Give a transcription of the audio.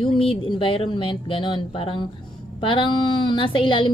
Humid environment, ganon. Parang nasa ilalim.